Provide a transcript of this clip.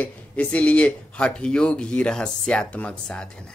इसीलिए हठ योग ही रहस्यात्मक साधना।